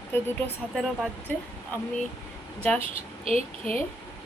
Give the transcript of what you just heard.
তো 2:17 বাজছে, আমি জাস্ট এই খেয়ে।